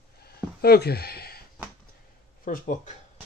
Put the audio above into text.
Okay. First book.